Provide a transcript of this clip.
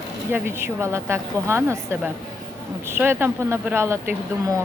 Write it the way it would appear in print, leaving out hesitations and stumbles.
Я відчувала так погано себе. От що я там понабирала тих думок.